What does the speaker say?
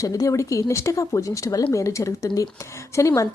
శనిదేవుడికి నిష్ఠగా పూజించడం వల్ల మేలు జరుగుతుంది. శని మంత్రం.